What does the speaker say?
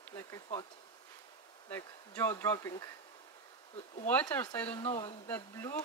Like I thought, like jaw-dropping. Waters, I don't know, that blue.